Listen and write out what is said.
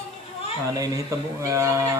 Naay nahitabo nga.